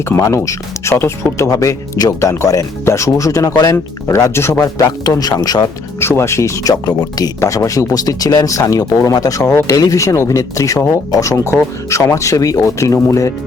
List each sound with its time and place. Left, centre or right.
0.2 s speech: left
4.1 s speech: left
4.6 s speech: left
6.0 s speech: left